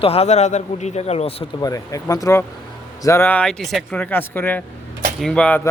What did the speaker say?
তো হাজার হাজার কোটি টাকা লস হতে পারে। একমাত্র যারা IT সেক্টরে কাজ করে কিংবা।